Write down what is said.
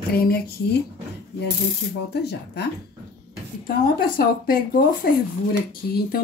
Creme aqui e a gente volta já, tá? Então, ó, pessoal, pegou fervura aqui, então.